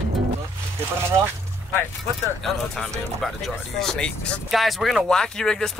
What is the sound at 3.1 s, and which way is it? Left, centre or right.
Speech, centre.